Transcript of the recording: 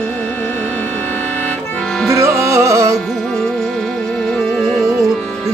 Dragu.